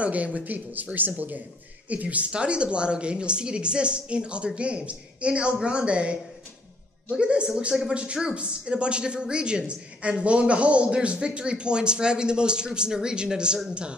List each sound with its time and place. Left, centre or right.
0.0 s speech: right